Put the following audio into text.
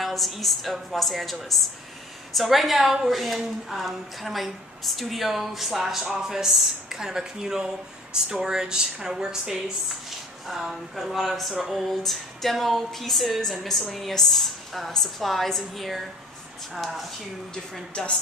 Miles east of Los Angeles. So right now we're in kind of my studio slash office, kind of a communal storage kind of workspace. Got a lot of sort of old demo pieces and miscellaneous supplies in here. A few different dust